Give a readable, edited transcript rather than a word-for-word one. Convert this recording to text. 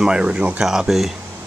My original copy.